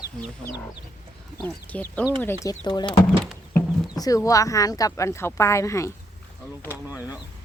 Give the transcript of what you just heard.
ออกเจ็ด โอ้ ได้เจ็ดโตแล้ว ซื้อหัวอาหารกับอันข้าวปลายมาให้ เอาลงคอกหน่อยเนาะ